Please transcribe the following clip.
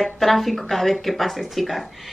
Tráfico cada vez que pases, chicas.